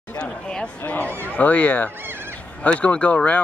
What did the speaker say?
Oh yeah. Oh, he's going to go around.